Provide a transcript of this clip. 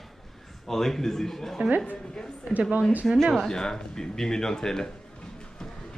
All inclusive. Evet. Acaba onun içinde ne var? Çok ya. 1 milyon TL.